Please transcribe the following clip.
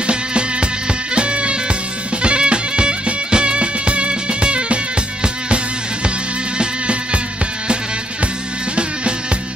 (no speech)